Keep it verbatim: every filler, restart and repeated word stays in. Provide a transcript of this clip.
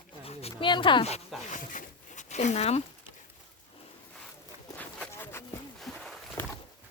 เมียนค่ะ เป็นน้ำ